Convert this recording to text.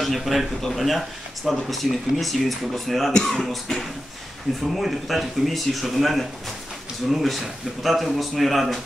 Переліку та обрання складу постійних комісій Вінницької обласної ради сьомого скликання. Інформую депутатів комісії, що до мене звернулися депутати обласної ради.